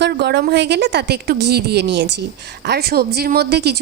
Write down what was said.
গরম হয়ে গেলে তাতে একটু ঘি দিয়ে নিয়েছি। আর সবজির মধ্যে কিছু।